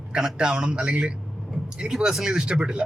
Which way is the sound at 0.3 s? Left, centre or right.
Centre.